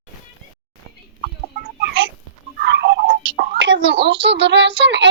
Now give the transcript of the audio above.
Kızım uslu durursan.